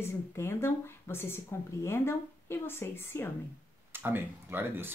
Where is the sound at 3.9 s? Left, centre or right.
Right.